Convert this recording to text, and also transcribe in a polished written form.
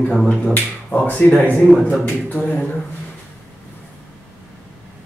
का मतलब, ऑक्सीडाइजिंग मतलब दिख तो रहा है ना।